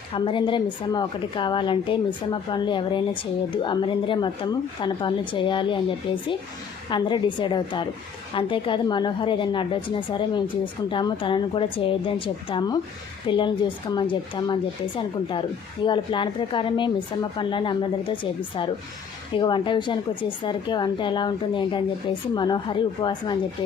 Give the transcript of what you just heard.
అమరేంద్ర మిస్సమ్మ ఒకటి కావాలంటే మిస్సమ్మ పనులు ఎవరైనా చేయొద్దు, అమరేంద్ర మొత్తము తన పనులు చేయాలి అని చెప్పేసి అందరూ డిసైడ్ అవుతారు. అంతేకాదు మనోహర్ ఏదైనా అడ్డొచ్చినా సరే మేము చూసుకుంటాము, తనను కూడా చేయొద్దని చెప్తాము, పిల్లల్ని చూసుకోమని చెప్తాము అని చెప్పేసి అనుకుంటారు. ఇక వాళ్ళ ప్లాన్ ప్రకారమే మిస్సమ్మ పనులను అమరేంద్రతో చేపిస్తారు. ఇక వంట విషయానికి వచ్చేసరికి వంట ఎలా ఉంటుంది ఏంటని చెప్పేసి మనోహరి ఉపవాసం అని చెప్పేసి.